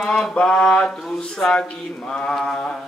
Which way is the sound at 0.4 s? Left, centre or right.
Centre.